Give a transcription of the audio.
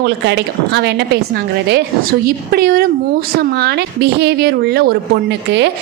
உங்களுக்கு கிடைக்கும் அவள் என்ன பேசுனாங்கிறது. ஸோ இப்படி ஒரு மோசமான பிஹேவியர் உள்ள ஒரு பொண்ணுக்கு.